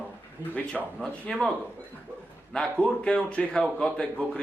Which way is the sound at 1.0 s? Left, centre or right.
Centre.